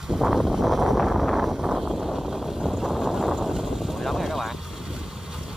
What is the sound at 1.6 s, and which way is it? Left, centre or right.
Vehicle, centre.